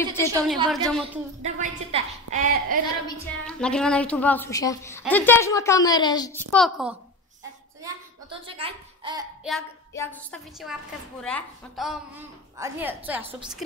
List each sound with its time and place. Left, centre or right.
0.3 s a woman's voice: centre
1.4 s a woman's voice: centre
3.1 s a woman's voice: centre
7.8 s a woman's voice: centre
9.4 s a woman's voice: centre